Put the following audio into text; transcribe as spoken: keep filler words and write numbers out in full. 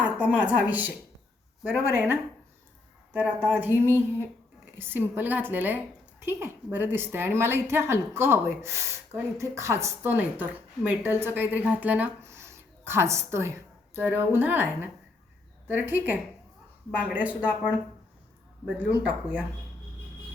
आता माझा विषय बरोबर आहे ना? तर आता आधी मी हे सिम्पल घातलेलं आहे, ठीक आहे, बरं दिसतंय. आणि मला इथे हलकं हवं आहे, कारण इथे खाजतं नाही तर मेटलचं काहीतरी घातलं ना खाजतं आहे. तर उन्हाळा आहे ना, तर ठीक आहे. बांगड्यासुद्धा आपण बदलून टाकूया.